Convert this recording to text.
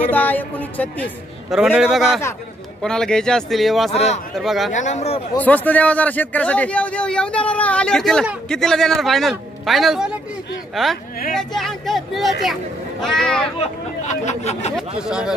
10 19 36. तर मंडळी बघा, कोणाला घ्यायचे असतील हे वासर तर बघा. या नंबरवर फोन. स्वस्त द्यावा जरा शेतकऱ्यासाठी. देव देव येऊन देणार ना, आल्यावर कितीला? देऊ ना. कितीला देणार फायनल फायनल? Quality ती. हा. पिळ्याच्या अंगठ्या, पिळ्याच्या. हा.